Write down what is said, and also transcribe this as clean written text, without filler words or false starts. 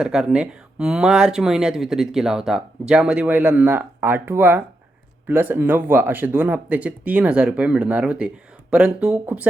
सरकारने मार्च महिन्यात वितरित केला होता, ज्यामध्ये महिलांना आठवा प्लस नववा असे दोन हप्त्याचे 3000 रुपये मिळणार होते. परंतु खूप.